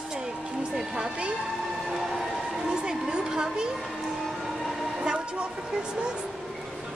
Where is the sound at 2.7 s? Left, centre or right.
Right.